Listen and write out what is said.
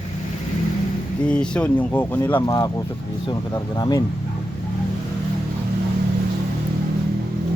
Quezon, yung kuko nila mga kusot, Quezon, kinarga namin.